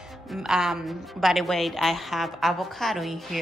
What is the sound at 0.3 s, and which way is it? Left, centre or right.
Speech, centre.